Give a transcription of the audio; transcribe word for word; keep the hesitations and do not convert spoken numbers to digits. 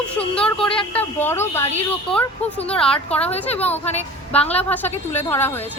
খুব সুন্দর করে একটা বড় বাড়ির ওপর খুব সুন্দর আর্ট করা হয়েছে এবং ওখানে বাংলা ভাষাকে তুলে ধরা হয়েছে।